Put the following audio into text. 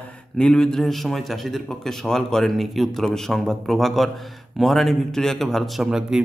নীল বিদ্রোহের সময় চাষিদের পক্ষে সওয়াল করেননি কি? উত্তর হবে সংবাদ প্রভাকর। মহারানী ভিক্টোরিয়াকে ভারত সম্রাজ্ঞী।